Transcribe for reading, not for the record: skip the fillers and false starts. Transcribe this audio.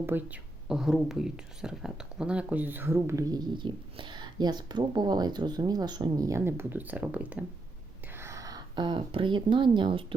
Робить грубою цю серветку, вона якось згрублює її. Я спробувала і зрозуміла, що ні, я не буду це робити. Приєднання ось тут.